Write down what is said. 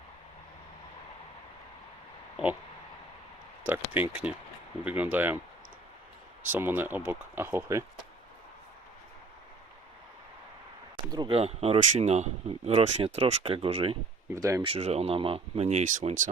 O, tak pięknie wyglądają. Są one obok achochy. Druga roślina rośnie troszkę gorzej. Wydaje mi się, że ona ma mniej słońca.